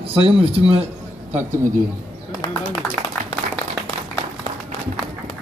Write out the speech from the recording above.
Sayın Müftüme takdim ediyorum.